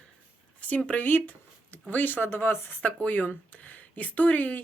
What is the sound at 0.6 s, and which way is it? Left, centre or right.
Speech, left.